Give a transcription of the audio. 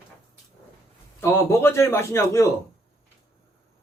뭐가 제일 맛있냐고요?